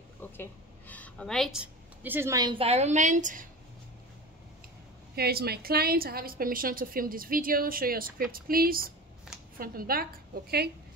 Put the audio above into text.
Okay. All right. This is my environment. Here is my client. I have his permission to film this video. Show your script, please. Front and back. Okay.